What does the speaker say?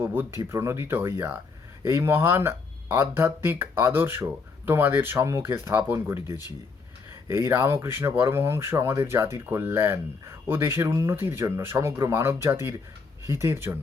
বুদ্ধি প্রণোদিত হইয়া এই মহান আধ্যাত্মিক আদর্শ তোমাদের সম্মুখে স্থাপন করিতেছি। এই রামকৃষ্ণ পরমহংস আমাদের জাতির কল্যাণ ও দেশের উন্নতির জন্য, সমগ্র মানব জাতির হিতের জন্য।